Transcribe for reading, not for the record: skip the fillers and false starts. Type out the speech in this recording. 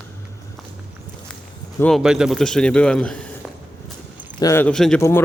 No obejdę, bo to jeszcze nie byłem. Nie, to wszędzie.